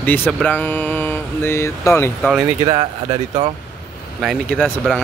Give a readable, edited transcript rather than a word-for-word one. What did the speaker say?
Di seberang di tol nih, tol ini kita ada di tol. Nah, ini kita seberang.